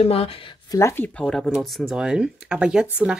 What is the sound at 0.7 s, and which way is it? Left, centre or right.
Speech, left.